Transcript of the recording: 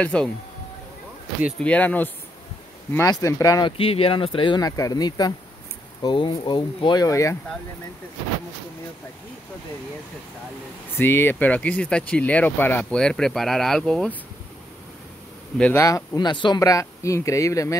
Nelson, si estuviéramos más temprano aquí, hubiéramos traído una carnita o un pollo ya. Lamentablemente solo hemos comido taquitos de 10 quetzales. Sí, pero aquí sí está chilero para poder preparar algo, vos. ¿Verdad? Una sombra increíblemente.